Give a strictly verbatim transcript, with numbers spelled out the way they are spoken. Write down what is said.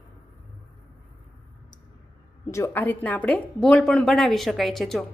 જો આ રીતના આપણે બોલ પણ બનાવી શકાય છે. જો.